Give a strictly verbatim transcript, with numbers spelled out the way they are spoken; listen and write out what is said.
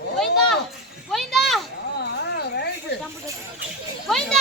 Govinda Govinda Govinda.